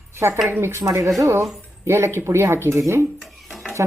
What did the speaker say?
ಸಕ್ಕರೆಗೆ mix ಮಾಡಿರೋದು ಏಲಕ್ಕಿ ಪುಡಿ ಹಾಕಿದ್ದೀನಿ.